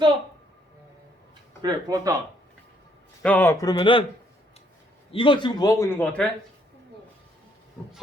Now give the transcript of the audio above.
그래, 고맙다. 야, 그러면은 이거 지금 뭐 하고 있는 것 같아?